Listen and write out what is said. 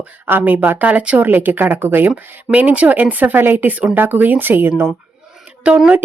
Amoeba തലച്ചോറിലേക്ക് കടക്കുകയും meningo encephalitis ഉണ്ടാക്കുകയും ചെയ്യുന്നു.